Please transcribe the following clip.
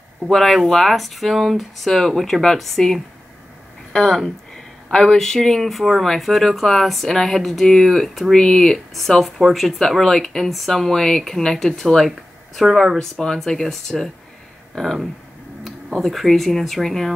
What I last filmed, so what you're about to see, I was shooting for my photo class and I had to do 3 self-portraits that were like in some way connected to like sort of our response, I guess, to all the craziness right now.